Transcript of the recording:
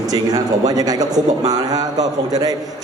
จริงๆฮะผมว่ายังไงก็คุ้มออกมานะฮะก็คงจะได้